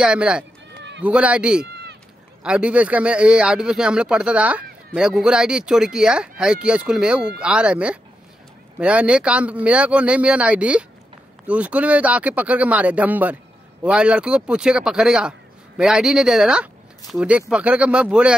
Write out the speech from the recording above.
है मेरा Google ID, RDPS का, मेरा ये RDPS में हम लोग पढ़ता था। मेरा गूगल आईडी चोरी किया है, हैक किया स्कूल में, वो आ रहा है। मैं मेरा नहीं काम, मेरा को नहीं मिला ना आईडी, तो स्कूल में आके पकड़ के मारे दम्बर। वो लड़की को पूछेगा, पकड़ेगा, मेरा आईडी नहीं दे रहा ना, तो देख पकड़ के मैं बोलेगा।